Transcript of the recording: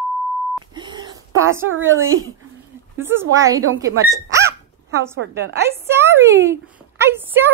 Pasha, really? This is why I don't get much housework done. I'm sorry.